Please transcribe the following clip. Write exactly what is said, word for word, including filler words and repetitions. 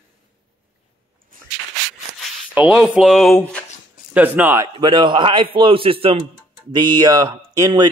A low flow does not, but a high flow system, the uh, inlet